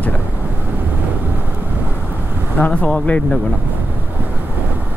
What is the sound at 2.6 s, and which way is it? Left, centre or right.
Speech, left.